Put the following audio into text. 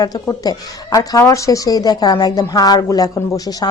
করতে। আর খাওয়ার শেষেই দেখালাম একদম হাড়গুলো এখন বসে।